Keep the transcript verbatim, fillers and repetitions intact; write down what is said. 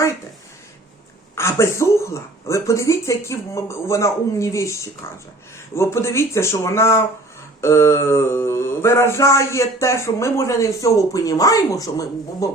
А Безугла, ви подивіться, які м- вона умні вещи каже. Ви подивіться, що вона е, виражає те, що ми, може, не всього понімаємо, що ми, бо-